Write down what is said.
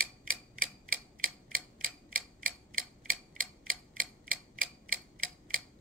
(no speech)